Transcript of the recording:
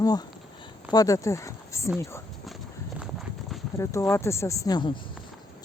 Падати в сніг, рятуватися в снігу.